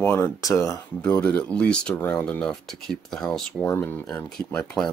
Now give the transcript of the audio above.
Wanted to build it at least around enough to keep the house warm and keep my plants.